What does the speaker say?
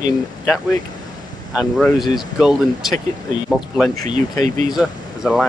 In Gatwick, and Rose's golden ticket, the multiple entry UK visa, has allowed